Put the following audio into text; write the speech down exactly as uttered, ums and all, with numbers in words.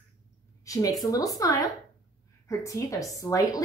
She makes a little smile. Her teeth are slightly